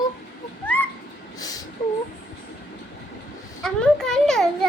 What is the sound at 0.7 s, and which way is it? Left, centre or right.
Owl, centre.